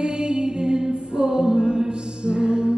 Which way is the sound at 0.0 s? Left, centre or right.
Right.